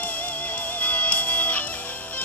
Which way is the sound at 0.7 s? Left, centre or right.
Left.